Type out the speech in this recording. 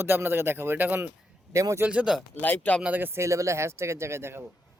মধ্যে আপনাদেরকে দেখাবো। এটা এখন ডেমো চলছে তো, লাইভটা আপনাদেরকে সেই লেভেলে হ্যাশট্যাগের জায়গায় দেখাবো।